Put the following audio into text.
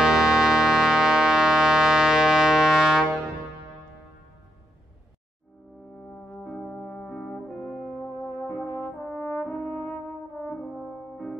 (no speech)